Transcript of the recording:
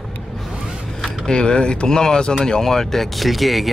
이 동남아에서는 영어 할 때 길게 얘기.